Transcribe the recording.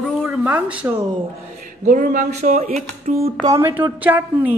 গরুর মাংস, একটু টমেটোর চাটনি।